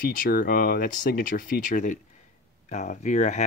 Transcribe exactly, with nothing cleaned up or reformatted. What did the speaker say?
Feature, uh, that signature feature that uh, Vera had.